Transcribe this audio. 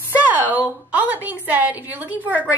So, all that being said, if you're looking for a great